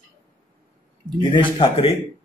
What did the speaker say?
Dinesh Thackeray.